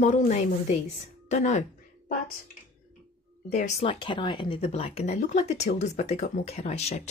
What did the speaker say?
Model name of these, don't know, but they're slight cat eye and they're the black, and they look like the Tildas, but they got more cat eye shape.